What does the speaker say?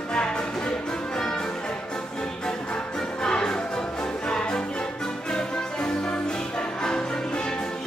3, 4, 5, 6, 7, 8, 1, 2, 3, 4, 5, 6, 7, 8.